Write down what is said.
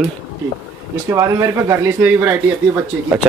ठीक। इसके बाद में मेरे पे गर्लिश में भी वैरायटी आती है बच्चे की। अच्छा।